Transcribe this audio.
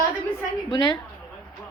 Bu ne?